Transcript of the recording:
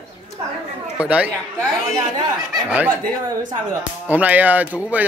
Đấy. Đấy. Hôm nay chú bây